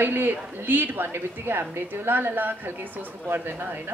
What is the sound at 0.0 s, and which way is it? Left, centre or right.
A woman's voice, right.